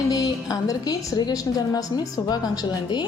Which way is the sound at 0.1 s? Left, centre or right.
Left.